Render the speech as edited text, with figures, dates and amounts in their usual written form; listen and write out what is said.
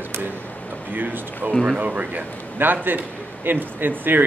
Has been abused over and over again. Not that, in theory,